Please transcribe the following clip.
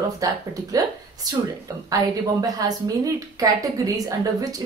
Of that particular student. IIT Bombay has many categories under which